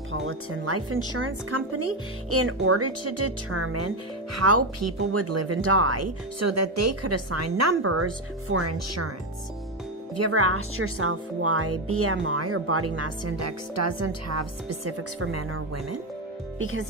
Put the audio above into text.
Metropolitan Life Insurance Company in order to determine how people would live and die so that they could assign numbers for insurance. Have you ever asked yourself why BMI or body mass index doesn't have specifics for men or women? Because